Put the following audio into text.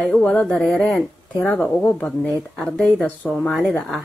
Ay u wada dareereen tirada ugu badnayd ardayda Soomaalida ah.